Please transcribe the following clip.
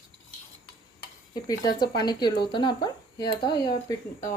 हे पिठाचं पाणी केलं होतं ना आपण, हे आता या पीठ.